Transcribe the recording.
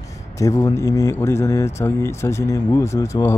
대부분 이미 오래전에 자기 자신이 무엇을 좋아하고.